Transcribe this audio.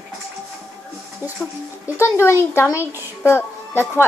This one, these don't do any damage, but they're quite